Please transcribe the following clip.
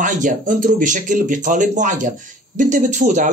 معين، intro بشكل بقالب معين. انت بتفوت على.